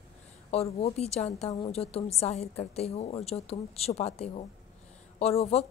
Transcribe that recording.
और वो भी जानता हूँ जो तुम ज़ाहिर करते हो और जो तुम छुपाते हो। और वो वक्त।